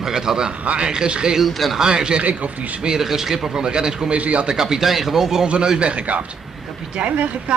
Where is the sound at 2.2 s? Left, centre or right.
Right.